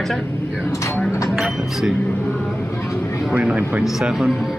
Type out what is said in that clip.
Let's see. 49.7.